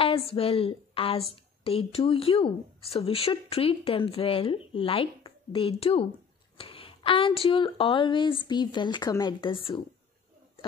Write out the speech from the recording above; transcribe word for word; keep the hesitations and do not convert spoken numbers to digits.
As well as they do you. So we should treat them well like they do. And you'll always be welcome at the zoo.